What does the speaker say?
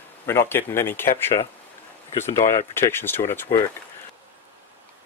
We're not getting any capture because the diode protection's doing its work.